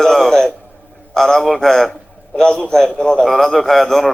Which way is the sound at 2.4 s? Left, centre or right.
Left.